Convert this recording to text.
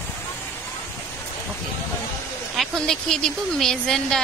ওকে, এখন দেখিয়ে দিব মেজেন্ডা।